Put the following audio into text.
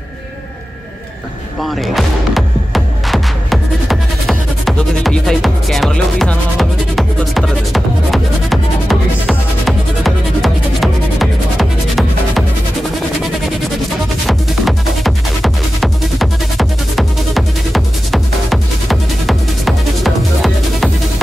Body. ഇതൊക്കെ ഈ five ക്യാമറയിലൊക്കെ ഈ സാധനം കാണുന്നത് ഇത്ര ഇത്.